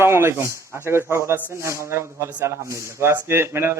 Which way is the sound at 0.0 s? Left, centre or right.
Right.